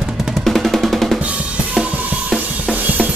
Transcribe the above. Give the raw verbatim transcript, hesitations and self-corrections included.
(no speech)